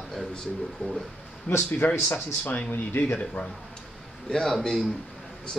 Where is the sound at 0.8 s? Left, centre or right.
Left.